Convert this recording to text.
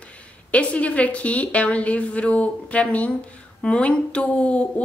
Esse livro aqui é um livro, pra mim, muito